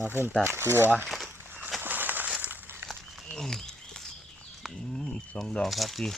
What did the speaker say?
พุ่มตัดกัว อีกสองดอกครับพี่